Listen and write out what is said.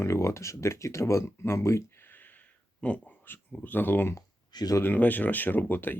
Малювати, ще дерті треба набити. Ну, загалом 6 годин вечора ще робота є.